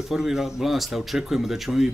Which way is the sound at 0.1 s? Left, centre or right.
Centre.